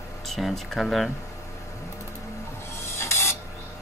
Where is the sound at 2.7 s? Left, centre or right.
Left.